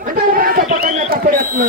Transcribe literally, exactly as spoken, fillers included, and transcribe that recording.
आणि पकडण्याचा प्रयत्न.